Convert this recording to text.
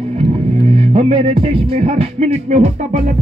मेरे देश में हर मिनट में होता बलात्कार।